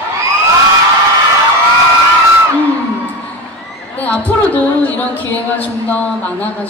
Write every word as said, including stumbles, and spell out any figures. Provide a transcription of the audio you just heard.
음, 네, 앞으로도 이런 기회가 좀 더 많아가지고.